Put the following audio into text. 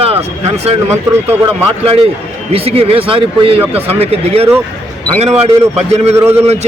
Concern మంత్రులతో కూడా మాట్లాడి విసిగి వేసారిపోయి యొక్క సమ్మెకి దిగారు. అంగన్వాడీలు 18 రోజుల నుంచి.